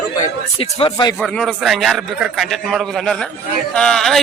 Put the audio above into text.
6454. ನೋಡು ಸರ್, ಹಂಗ ಯಾರು ಬೇಕಾದ್ರೆ ಕಾಂಟ್ಯಾಕ್ಟ್ ಮಾಡ್ಬೋದು ಅಣ್ಣರ್ನ. ಅಣ್ಣ.